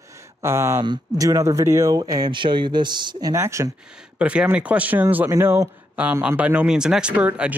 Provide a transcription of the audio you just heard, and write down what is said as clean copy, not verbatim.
Do another video and show you this in action. But if you have any questions, let me know. I'm by no means an expert.